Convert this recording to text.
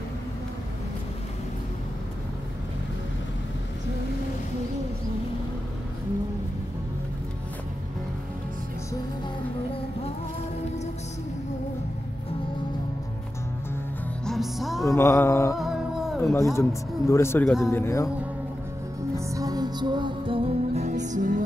음악이 좀 노랫소리가 들리네요.